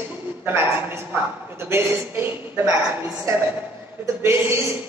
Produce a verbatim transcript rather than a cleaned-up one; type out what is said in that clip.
two, the maximum is one. If the base is eight, the maximum is seven. If the base is